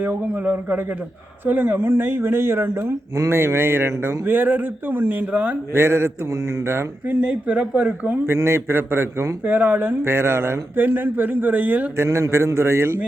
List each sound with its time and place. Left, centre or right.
0.0 s a man's voice: right
5.7 s speech: right
7.2 s a man's voice: centre
8.3 s speech: right
9.4 s a man's voice: right
10.0 s a man's voice: right
11.9 s speech: right